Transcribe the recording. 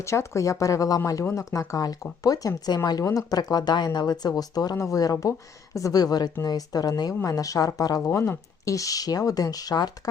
Спочатку я перевела малюнок на кальку, потім цей малюнок прикладаю на лицеву сторону виробу, з виворотної сторони в мене шар поролону і ще один шар.